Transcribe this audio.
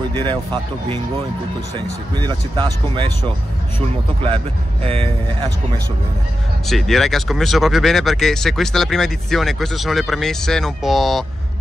Dire ho fatto bingo in tutti i sensi, quindi la città ha scommesso sul motoclub e ha scommesso bene. Sì, direi che ha scommesso proprio bene, perché se questa è la prima edizione, queste sono le premesse, non può